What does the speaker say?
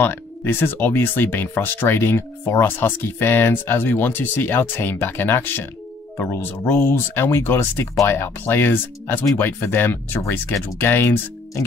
This has obviously been frustrating for us Husky fans as we want to see our team back in action. But rules are rules, and we gotta stick by our players as we wait for them to reschedule games and